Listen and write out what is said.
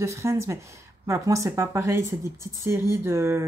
Friends, mais voilà, pour moi, c'est pas pareil. C'est des petites séries de.